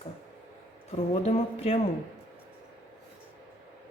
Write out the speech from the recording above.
Проводимо пряму.